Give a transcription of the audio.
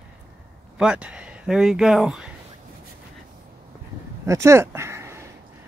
But there you go. That's it.